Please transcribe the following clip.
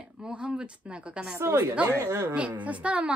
もう半分ちょっとなんかわかんなかったですけど。そうよね。うんうん。ね、そしたらま